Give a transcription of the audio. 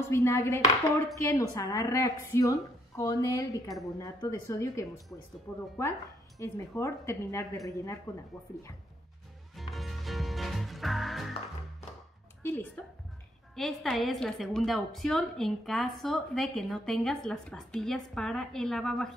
Vinagre porque nos hará reacción con el bicarbonato de sodio que hemos puesto, por lo cual es mejor terminar de rellenar con agua fría. Y listo. Esta es la segunda opción en caso de que no tengas las pastillas para el lavavajillas.